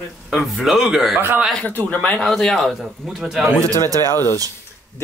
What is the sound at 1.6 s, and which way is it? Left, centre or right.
Speech, left.